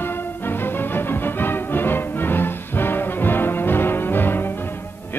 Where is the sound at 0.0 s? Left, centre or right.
Left.